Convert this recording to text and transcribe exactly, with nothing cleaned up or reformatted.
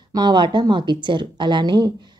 మా వాటా మాకిచ్చారు. అలానే.